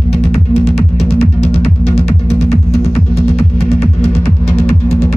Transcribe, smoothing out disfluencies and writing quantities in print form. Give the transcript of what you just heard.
(no speech)